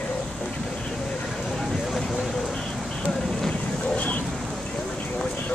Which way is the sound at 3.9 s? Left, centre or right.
Left.